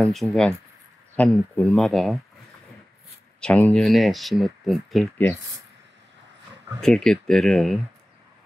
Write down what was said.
중간 한 골마다 작년에 심었던 들깨대를.